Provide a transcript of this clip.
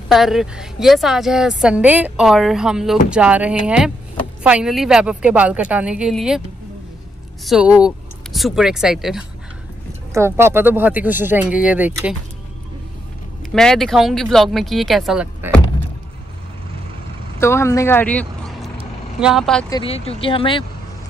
पर यस, आज है संडे और हम लोग जा रहे हैं फाइनली वैभव के बाल कटाने के लिए। So super excited. तो पापा तो बहुत ही खुश हो जाएंगे ये देख के। मैं दिखाऊंगी व्लॉग में कि ये कैसा लगता है। तो हमने गाड़ी यहाँ पार्क करी है क्योंकि हमें